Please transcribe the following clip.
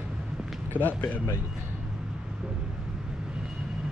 Look at that bit of meat.